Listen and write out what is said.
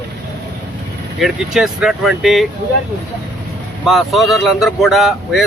ఇక్కడికి ఇచ్చేసినటువంటి మా సోదరులందరూ కూడా.